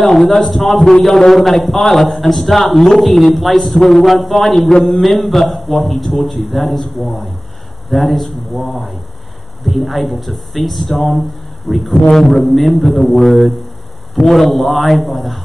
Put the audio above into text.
In those times where we go to automatic pilot and start looking in places where we won't find him, remember what he taught you. That is why. That is why being able to feast on, recall, remember the word, brought alive by the